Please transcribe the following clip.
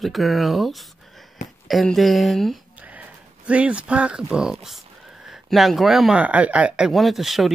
The girls. And then these pocketbooks. Now, Grandma, I wanted to show